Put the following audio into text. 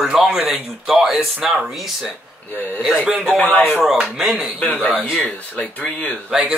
Longer than you thought. It's not recent. Yeah, it's been going on for a minute. Been like years, like 3 years. Like.